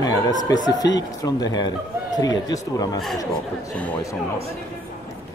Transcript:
Med dig specifikt från det här tredje stora mästerskapet som var i somras?